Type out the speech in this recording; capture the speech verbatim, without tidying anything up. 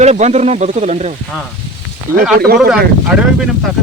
ವೇಳೆ ಬಂದ್ರು ನಾವು ಬದುಕುದಿಲ್ಲನ್ರಿ ಅವು. ಹಾ, ಅಡವಿಗೆ ಬಿ ನಿಮ್ ತಾಕತ್.